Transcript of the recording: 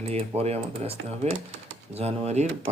এরপরে আমাদের আসতে হবে জানুয়ারির।